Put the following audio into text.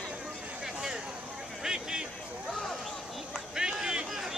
Pinky. Pinky.